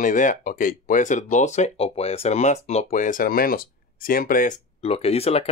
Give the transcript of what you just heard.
Una idea, ok, puede ser 12 o puede ser más, no puede ser menos. Siempre es lo que dice la